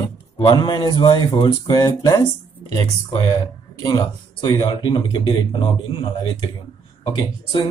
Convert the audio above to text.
1 minus y whole square plus x square. ஓகேங்களா? So இது already நமக்கு எப்படி ரைட் பண்ணோம் அப்படின்னு நல்லாவே தெரியும். Okay, so.